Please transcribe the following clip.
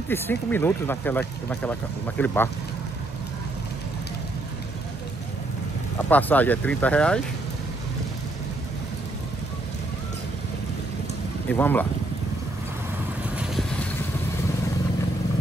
25 minutos naquele barco. A passagem é R$ 30. E vamos lá.